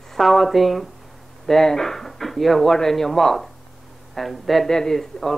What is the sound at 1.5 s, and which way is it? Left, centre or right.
Speech, centre.